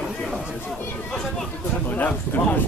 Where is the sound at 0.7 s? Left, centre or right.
Centre.